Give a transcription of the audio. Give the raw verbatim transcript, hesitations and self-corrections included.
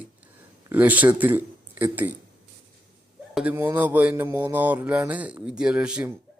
ലക്ഷ്യത്തിൽ എത്തി. പതിമൂന്ന് പോയിന്റ് മൂന്ന് ഓവറിലാണ് വിജയലക്ഷ്യം.